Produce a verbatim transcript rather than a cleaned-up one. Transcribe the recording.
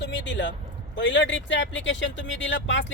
तुम्ही दिलं, पहिलं ड्रिपचं ॲप्लिकेशन तुम्ही दिलं पाच.